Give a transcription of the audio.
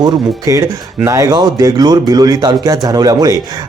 मुखेड, नायगाव, देगलूर, बिलोली तालुक्यात जाणवल्यामुळे.